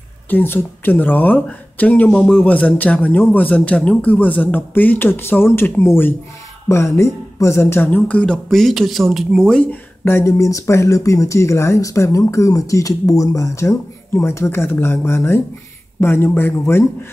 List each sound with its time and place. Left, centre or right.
0.3 s speech: left
6.7 s speech: left
8.1 s speech: centre
8.5 s speech: centre
9.4 s speech: centre
9.7 s speech: left